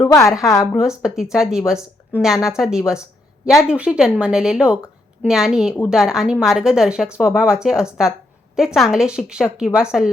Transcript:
गुरुवार हा बृहस्पतीचा दिवस, ज्ञानाचा दिवस. या दिवशी जन्मलेले लोक ज्ञानी, उदार आणि मार्गदर्शक स्वभावाचे असतात. ते चांगले शिक्षक किंवा सल्ला.